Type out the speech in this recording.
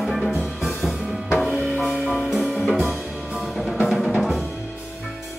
(no speech)